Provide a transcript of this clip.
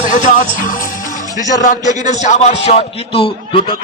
এজাজ নিজের রানকে এগিয়ে নিয়েছে, আবার শট কিন্তু দুর্দান্ত।